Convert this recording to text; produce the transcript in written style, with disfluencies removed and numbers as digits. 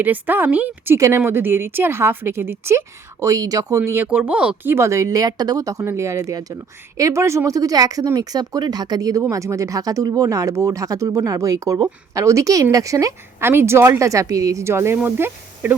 বেরেস্তা আমি চিকেনের মধ্যে দিয়ে দিচ্ছি, আর হাফ রেখে দিচ্ছি ওই যখন ইয়ে করবো, কী বলে, ওই লেয়ারটা দেবো তখন লেয়ারে দেওয়ার জন্য। এরপরে সমস্ত কিছু একসাথে মিক্স আপ করে ঢাকা দিয়ে দেবো। মাঝে মাঝে ঢাকা তুলবো, নাড়বো, ঢাকা তুলবো, নাড়বো, এই করবো। আর ওদিকে ইন্ডাকশানে আমি জলটা চাপিয়ে দিয়েছি, জলের মধ্যে একটু।